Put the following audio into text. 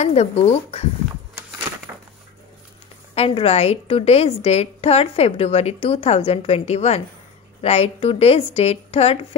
The book and write today's date 3rd February 2021. Write today's date 3rd.